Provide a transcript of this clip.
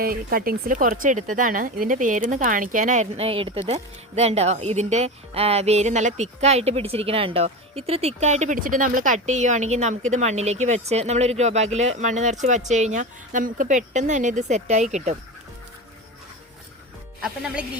കട്ടിങ്സിൽ കുറച്ച് എടുത്തതാണ്. ഇതിന്റെ പേരൊന്ന് കാണിക്കാനായിരുന്നു എടുത്തത്. ഇതുണ്ടോ, ഇതിന്റെ വേര് നല്ല തിക്കായിട്ട് പിടിച്ചിരിക്കണുണ്ടോ. ഇത്ര തിക്കായിട്ട് പിടിച്ചിട്ട് നമ്മൾ കട്ട് ചെയ്യുവാണെങ്കിൽ നമുക്കിത് മണ്ണിലേക്ക് വെച്ച് നമ്മളൊരു ഗ്രോ ബാഗിൽ മണ്ണ് നിറച്ച് വെച്ച് കഴിഞ്ഞാൽ നമുക്ക് പെട്ടെന്ന് തന്നെ ഇത് സെറ്റായി കിട്ടും. അപ്പം നമ്മൾ